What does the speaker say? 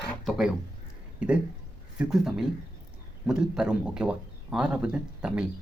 தொகையும். இது 6th Tamil முதல் பருவம், ஓகேவா? 6வது தமிழ்.